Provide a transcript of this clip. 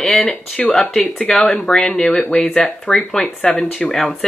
In 2 updates ago and brand new, it weighs at 3.72 ounces.